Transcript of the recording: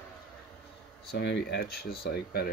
So maybe Etch is like better.